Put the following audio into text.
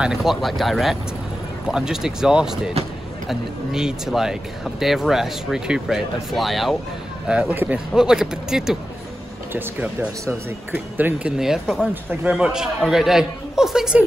9 o'clock, like direct, but I'm just exhausted and need to like have a day of rest, recuperate and fly out. Look at me, I look like a potato. Just grabbed ourselves a quick drink in the airport lounge. Thank you very much. Have a great day. Oh, thanks.